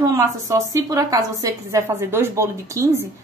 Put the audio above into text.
Uma massa só, se por acaso você quiser fazer dois bolos de 15,